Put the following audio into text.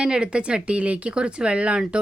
ഞാൻ എടുത്ത ചട്ടിയിലേക്ക് കുറച്ച് വെള്ളമാണ് കേട്ടോ.